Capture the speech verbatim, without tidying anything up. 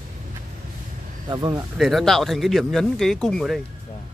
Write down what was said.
Dạ vâng ạ. Để nó tạo thành cái điểm nhấn cái cung ở đây.